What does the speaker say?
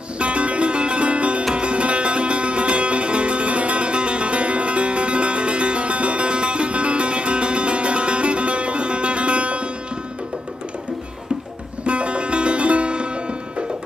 (no speech)